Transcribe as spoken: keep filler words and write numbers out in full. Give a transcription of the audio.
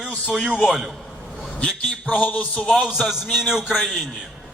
Свою волю, який проголосував за зміни в країні.